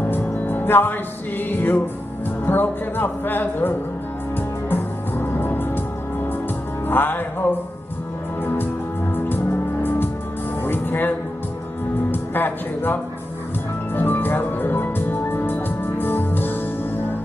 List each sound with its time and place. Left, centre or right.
0.0 s music: left
1.5 s speech: left
4.6 s music: left
6.9 s music: left
9.1 s music: left
12.1 s speech: left
13.9 s music: left